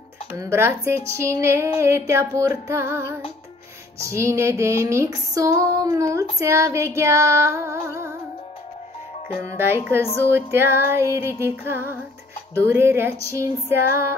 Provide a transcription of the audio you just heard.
În brațe cine te-a purtat, cine de mic somnul ți-a vegheat? Când ai căzut, te-ai ridicat, durerea cine ți-a